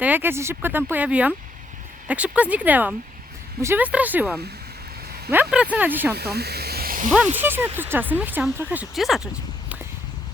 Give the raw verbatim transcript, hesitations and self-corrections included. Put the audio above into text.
Tak jak ja się szybko tam pojawiłam, tak szybko zniknęłam, bo się wystraszyłam. Miałam pracę na dziesiątą. Byłam dziesięć minut przed czasem i chciałam trochę szybciej zacząć.